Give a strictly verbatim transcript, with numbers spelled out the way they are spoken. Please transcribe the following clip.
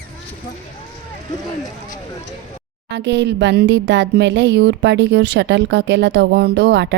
ಹಾಗೆ ಇಲ್ಲಿ ಬಂದಿದ್ದಾದಮೇಲೆ ಇವ್ರ ಪಾಡಿಗೆ ಇವ್ರು ಶಟಲ್ ಕಾಕೆಲ್ಲ ತೊಗೊಂಡು ಆಟ.